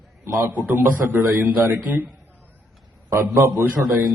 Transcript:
మా కుటుంబ సభ్యుడు అయిన దానికి, పద్మభూషణుడు అయిన.